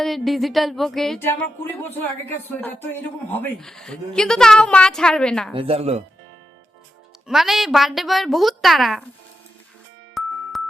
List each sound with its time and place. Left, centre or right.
0.0 s a woman's voice: centre
5.5 s speech: right
7.3 s a woman's voice: centre
10.2 s music: centre